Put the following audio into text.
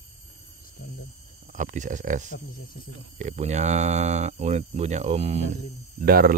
Standar. Abdis SS. Abdis SS. Oke, punya unit punya Om Darlin.